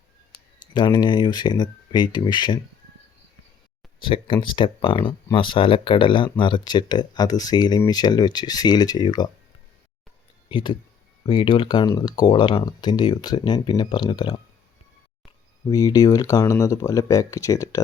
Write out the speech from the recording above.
ഇതാണ് ഞാൻ യൂസ് ചെയ്യുന്ന wait machine. Second സ്റ്റെപ്പാണ് മസാലക്കടല നിറച്ചിട്ട് അത് സീലിംഗ് മെഷീനിൽ വെച്ച് സീൽ ചെയ്യുക. ഇത് വീഡിയോയിൽ കാണുന്നത് കോളറാണ്. ഇതിന്റെ യൂസ് ഞാൻ പിന്നെ പറഞ്ഞു തരാം. വീഡിയോയിൽ കാണുന്നത് പോലെ പാക്ക് ചെയ്തിട്ട്.